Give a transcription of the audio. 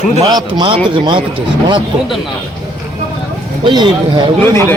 মারাত্মক মারাত্মক মারাত্মক মারাত্মক। ওই হ্যাঁ।